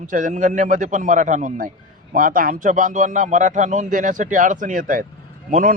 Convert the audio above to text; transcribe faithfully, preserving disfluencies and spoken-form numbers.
आमच्या जनगणनेमध्ये पण मराठा नोंद नाही. मग आता आमच्या बांधवांना मराठा नोंद देण्यासाठी अडचणी येत आहेत म्हणून.